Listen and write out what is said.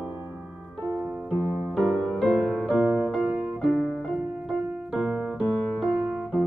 (no speech)